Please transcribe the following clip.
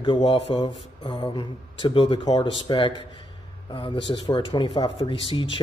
Go off of to build the car to spec. This is for a 25 3C.